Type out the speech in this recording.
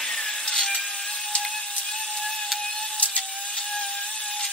(no speech)